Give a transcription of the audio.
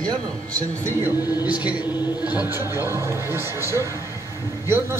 Sencillo. Es que 8 de 11, ¿es eso? Yo no.